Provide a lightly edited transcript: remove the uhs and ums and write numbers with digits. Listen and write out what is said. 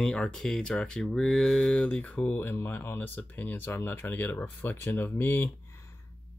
Arcades are actually really cool in my honest opinion, so I'm not trying to get a reflection of me.